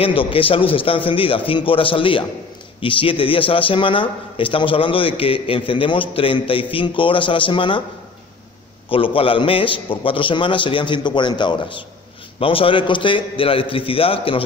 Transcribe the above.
Que esa luz está encendida 5 horas al día y 7 días a la semana, estamos hablando de que encendemos 35 horas a la semana, con lo cual al mes, por 4 semanas, serían 140 horas. Vamos a ver el coste de la electricidad que nos